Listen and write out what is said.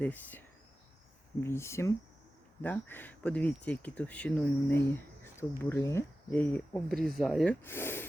Десь 8. Да? Подивіться, які товщиною в неї стовбури. Я її обрізаю.